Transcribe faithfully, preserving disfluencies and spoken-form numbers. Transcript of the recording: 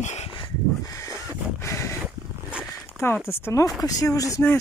Там вот остановка, все уже знают.